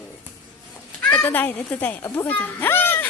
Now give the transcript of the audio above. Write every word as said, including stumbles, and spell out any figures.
Ito tayo, ito tayo. Abo ka dyan. Ah!